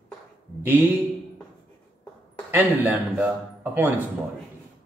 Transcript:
D n lambda upon small t.